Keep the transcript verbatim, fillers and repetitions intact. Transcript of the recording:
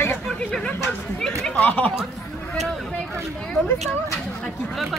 Porque yo no conté. Pero, ¿dónde estaba? Aquí.